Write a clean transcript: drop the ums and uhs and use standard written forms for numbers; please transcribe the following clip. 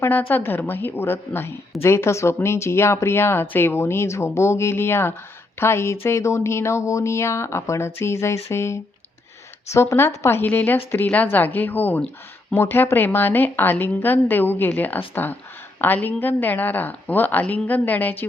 पणाचा धर्मही उरत नाही. जेथ स्वप्नीची या प्रिया चेवोनी झोंबो गेलिया, ठाईचे दोन्ही न होनिया आपणची जैसे. स्वप्नात पाहिलेल्या स्त्रीला जागे होऊन मोठ्या प्रेमाने आलिंगन देऊ गेले असता आलिंगन देणारा व आलिंगन देण्याची.